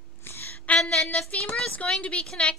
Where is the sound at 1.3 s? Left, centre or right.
Left.